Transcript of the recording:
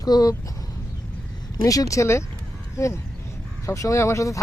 খুব মিশুক ছেলে, হ্যাঁ, সবসময় আমার সাথে।